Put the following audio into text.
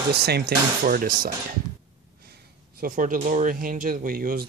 The same thing for this side. So for the lower hinges, we use